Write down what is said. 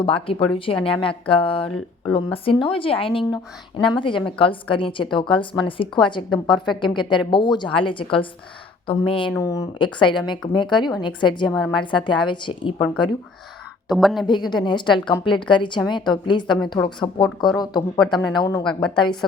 બાકી પડ્યું છે. અને અમે આ ઓલો મશીન ન હોય જે આયનિંગનો, એનામાંથી જ અમે કર્લ્સ કરીએ છીએ. તો કર્લ્સ મને શીખવા છે એકદમ પરફેક્ટ, કેમ કે અત્યારે બહુ જ હાલે છે કર્લ્સ. તો મેં એનું એક સાઈડ મેં કર્યું અને એક સાઈડ જે મારી સાથે આવે છે એ પણ કર્યું. તો બંને ભેગું થઈને હેરસ્ટાઈલ કમ્પ્લીટ કરી છે અમે. તો પ્લીઝ તમે થોડોક સપોર્ટ કરો તો હું પણ તમને નવું નવું કાંઈક બતાવી શકું.